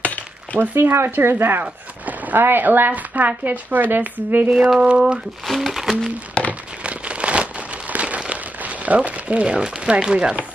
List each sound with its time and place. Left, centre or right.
0.0 s cutlery: left
0.6 s a woman's voice: right
1.6 s a sound: right
2.4 s a woman's voice: right
4.7 s speech: centre
5.5 s speech: centre
6.4 s a sound: left
6.8 s crumpling: right
7.9 s a sound: right
8.2 s speech: right